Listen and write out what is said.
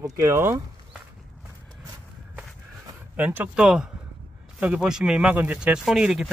볼게요. 왼쪽도 여기 보시면 이만큼 이제 제 손이 이렇게.